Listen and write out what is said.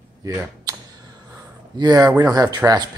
Yeah. Yeah, we don't have trash.